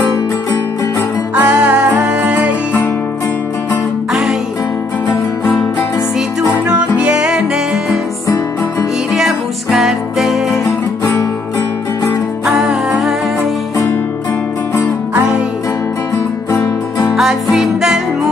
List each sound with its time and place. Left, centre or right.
1.4 s music: right
4.1 s music: centre
6.7 s music: centre
9.1 s music: centre
12.4 s music: centre
17.1 s music: centre